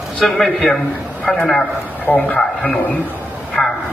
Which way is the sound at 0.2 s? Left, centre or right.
Centre.